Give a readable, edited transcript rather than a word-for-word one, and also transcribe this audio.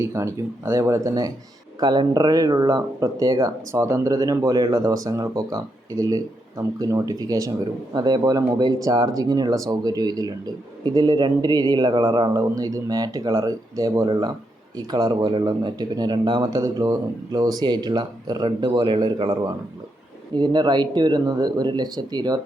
കാണിക്കും. അതേപോലെ തന്നെ കലണ്ടറിലുള്ള പ്രത്യേക സ്വാതന്ത്ര്യദിനം പോലെയുള്ള ദിവസങ്ങൾക്കൊക്കെ ഇതിൽ നമുക്ക് നോട്ടിഫിക്കേഷൻ വരും. അതേപോലെ മൊബൈൽ ചാർജിങ്ങിനുള്ള സൗകര്യം ഇതിലുണ്ട്. ഇതിൽ രണ്ട് രീതിയിലുള്ള കളറാണുള്ളത്. ഒന്ന് ഇത് മാറ്റ് കളറ്, ഇതേപോലുള്ള ഈ കളർ പോലെയുള്ള മാറ്റ്. പിന്നെ രണ്ടാമത്തത് ഗ്ലോസി ആയിട്ടുള്ള റെഡ് പോലെയുള്ള ഒരു കളറുമാണുള്ളത്. ഇതിന്റെ റേറ്റ് വരുന്നത് 1,20.